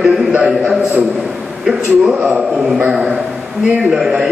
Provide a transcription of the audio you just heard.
Đứng đầy ân sủng, Đức Chúa ở cùng bà. Nghe lời ấy.